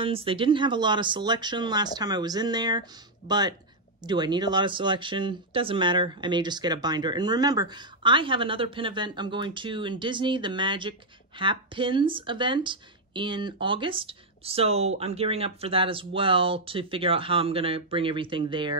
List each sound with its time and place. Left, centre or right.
0.0 s speech: centre